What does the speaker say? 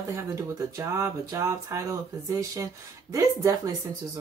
They have to do with a job title, a position. This definitely centers